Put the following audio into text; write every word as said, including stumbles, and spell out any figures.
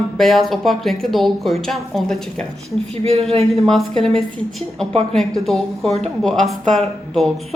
Beyaz opak renkli dolgu koyacağım. Onu da çekerim. Şimdi fiberin rengini maskelemesi için opak renkli dolgu koydum. Bu astar dolgusu.